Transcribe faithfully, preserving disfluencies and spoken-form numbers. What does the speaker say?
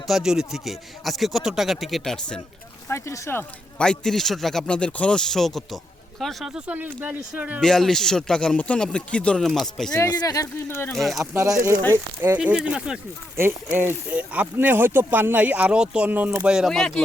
তাজরি থেকে আজকে কত টাকা টিকিট আসছেন? পঁয়ত্রিশশো। পঁয়ত্রিশশো টাকা। আপনাদের খরচ সহ কত? খরচ তো চল্লিশ বিয়াল্লিশশো। বিয়াল্লিশশো টাকার মতন। আপনি কি ধরনের মাছ পাইছেন আজকে? এই যে দেখেন কি ধরনের মাছ। এ, আপনারা এ- এ- এ- তিন কেজি মাছ মারছি। এই এ- এ- আপনি হয়তো পান নাই, আরো তো অন্য অন্য ভাইয়েরা মাছগুলো।